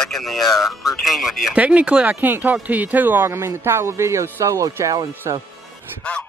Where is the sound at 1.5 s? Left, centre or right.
Right.